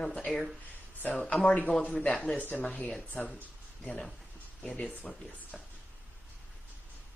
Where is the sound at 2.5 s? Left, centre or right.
Left.